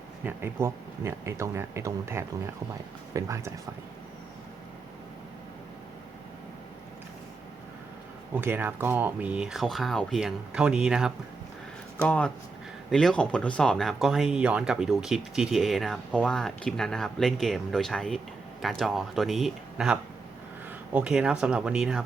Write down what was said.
เนี่ยไอ้พวกเนี่ยไอ้ตรงเนี้ยไอ้ตรงแถบตรงเนี้ยเข้าไปเป็นภาคจ่ายไฟ โอเคนะครับ ก็มีคร่าวๆเพียงเท่านี้นะครับ ก็ ในเรื่องของผลทดสอบนะครับ ก็ให้ย้อนกลับไปดูคลิป GTA นะครับ เพราะว่าคลิปนั้นนะครับ เล่นเกมโดยใช้การ์ดจอตัวนี้นะครับ โอเคนะครับสำหรับวันนี้นะครับ